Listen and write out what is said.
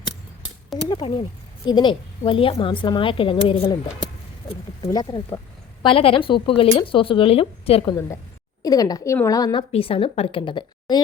നല്ല പണിയാണ്. ഇതിനെ വലിയ മാംസളമായ കിഴങ്ങ് വേരുകളുണ്ട്. കിട്ടൂല അത്ര എളുപ്പം. പലതരം സൂപ്പുകളിലും സോസുകളിലും ചേർക്കുന്നുണ്ട്. ഇത് കണ്ട, ഈ മുള വന്ന പീസാണ് പറിക്കേണ്ടത്.